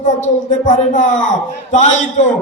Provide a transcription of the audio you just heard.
চলতে পারে না। তাই তো।